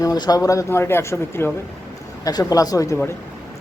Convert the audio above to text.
মধ্যে শবে বরাতে তোমার এটা 100 বিক্রি হবে, 100 প্লাসও হইতে পারে।